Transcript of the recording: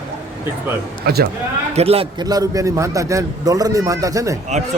Pittsburgh. અચ્છા, કેટલા કેટલા રૂપિયાની માનતા છે? ડોલરની માનતા છે ને? 800.